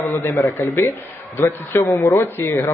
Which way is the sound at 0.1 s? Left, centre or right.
Left.